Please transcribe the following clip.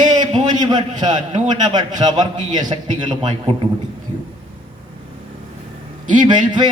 ഭൂരിപക്ഷ ന്യൂനപക്ഷ വർഗീയ ശക്തികളുമായി കൂട്ടുപിടിക്കൂ. ഈ വെൽഫെയർ.